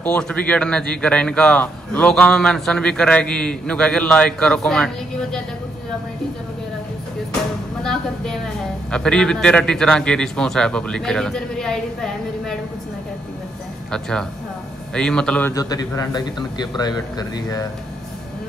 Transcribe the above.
Post भी गेड़ने जी करे इनका, लोगों में मेंशन भी करेगी, न्यू कहेगी लाइक करो, कमेंट। फैमिली की वजह से कुछ अपने टीचर वगैरह के उसके ऊपर मना कर दे मैं है। फिर ये भी तेरा टीचर के रिस्पॉन्स है पब्लिक के? मेरी टीचर मेरी आईडी पे है, मेरी मैडम कुछ ना कहती मेरे से। अच्छा। हाँ। यही मतलब जो तेरी फ्रेंड है कितने के प्राइवेट कर रही है?